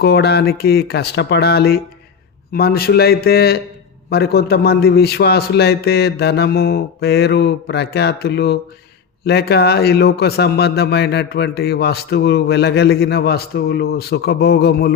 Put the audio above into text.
కోవడానికి కష్టపడాలి. మనుషులైతే మరి కొంతమంది విశ్వాసులైతే ధనము, పేరు, ప్రఖ్యాతులు, లేక ఈ లోక సంబంధమైనటువంటి వస్తువులు, వెలగలిగిన వస్తువులు, సుఖభోగములు.